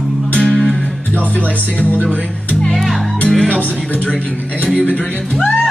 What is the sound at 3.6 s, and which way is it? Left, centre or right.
Music, left.